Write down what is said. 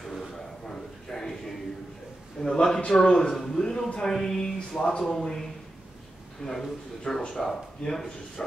One of the Chinese New Year's. And the Lucky Turtle is a little tiny, slots only. You know, The Turtle Stop. Yeah. Which is